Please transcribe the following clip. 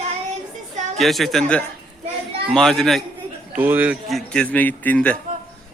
Gerçekten de Mardin'e doğuya gezmeye gittiğinde.